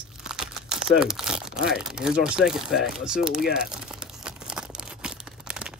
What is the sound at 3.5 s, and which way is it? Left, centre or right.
Crumpling, centre.